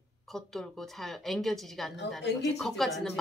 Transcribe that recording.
겉돌고 잘 앵겨지지가 않는다는 거죠. 앵겨지지가. 겉까지는.